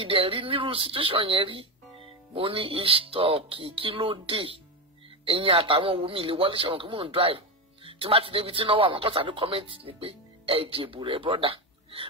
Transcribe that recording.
Ìdẹ̀ rí nírú situation yẹn rí. Mo ní ìṣtọ́ọ̀kì, kí ló dé? Ẹ̀yin àtàwọn wo mi lè wọlé ṣẹ̀wọ̀n kí mò ń drive. Tí má ti débi tí náà wà, wọ́n kọ́ tàbí comment ni pé ẹ jèbù rẹ̀, brother.